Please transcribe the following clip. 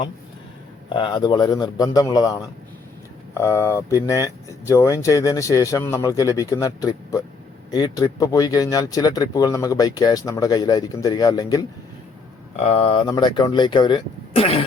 അത് വളരെ നിർബന്ധമുള്ളതാണ്. പിന്നെ ജോയിൻ ചെയ്തതിന് ശേഷം നമ്മൾക്ക് ലഭിക്കുന്ന ട്രിപ്പ്, ഈ ട്രിപ്പ് പോയി കഴിഞ്ഞാൽ ചില ട്രിപ്പുകൾ നമുക്ക് ബൈ ക്യാഷ് നമ്മുടെ കയ്യിലായിരിക്കും തരിക, അല്ലെങ്കിൽ നമ്മുടെ അക്കൗണ്ടിലേക്ക് അവർ